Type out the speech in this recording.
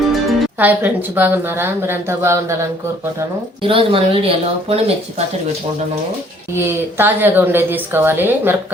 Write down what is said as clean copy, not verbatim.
Hi friends, బాగున్నారా? మీరంతా బాగుండాలని కోరుకుంటాను. ఈరోజు మన వీడియోలో పుండుమిర్చి పచ్చడి పెట్టుకుంటున్నాము. ఈ తాజాగా ఉండేది తీసుకోవాలి. మిరపకాయ.